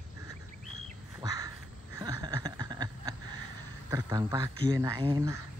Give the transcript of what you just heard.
Wah. Terbang pagi enak-enak.